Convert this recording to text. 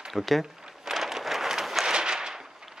Ok?